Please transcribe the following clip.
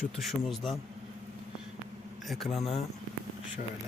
Şu tuşumuzdan ekranı şöyle.